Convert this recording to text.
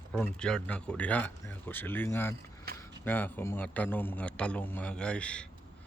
Front yard nako diha, ako silingan na ako mga tanom, mga talong, mga guys.